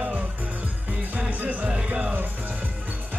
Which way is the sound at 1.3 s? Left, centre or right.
Right.